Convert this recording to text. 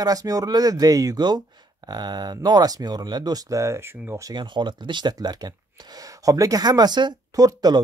Rasmiy o'rinlarda, there you go norasmiy o'rinlar, do'stlar, shunga o'xshagan holatlarda ishlatilar ekan. Xo'p, lekin hammasi to'rtta.